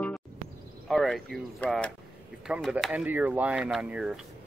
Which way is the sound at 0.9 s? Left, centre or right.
Centre.